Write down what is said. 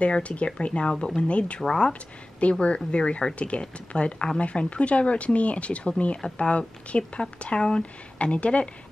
They are to get right now, but when they dropped, they were very hard to get. But my friend Pooja wrote to me and she told me about KpopTown, and I did it.